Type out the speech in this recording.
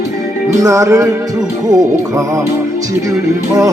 나를 두고 가지를 마.